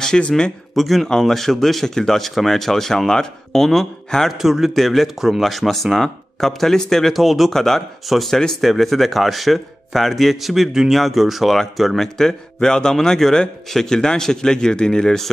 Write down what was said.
Anarşizmi bugün anlaşıldığı şekilde açıklamaya çalışanlar onu her türlü devlet kurumlaşmasına, kapitalist devlete olduğu kadar sosyalist devlete de karşı ferdiyetçi bir dünya görüşü olarak görmekte ve adamına göre şekilden şekile girdiğini ileri.